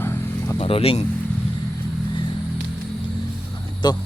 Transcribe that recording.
Maruling. Ito.